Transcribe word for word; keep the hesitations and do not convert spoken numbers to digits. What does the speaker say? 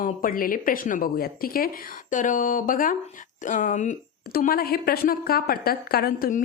पडलेले प्रश्न बघूयात. ठीक आहे, तर बघा, तुम्हाला हे प्रश्न का पडतात, कारण तुम्ही.